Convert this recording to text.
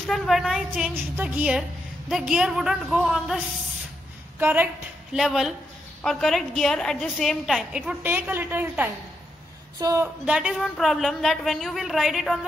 That when I changed the gear, the gear wouldn't go on the correct level or correct gear at the same time. It would take a little time. So that is one problem, that when you will ride it on the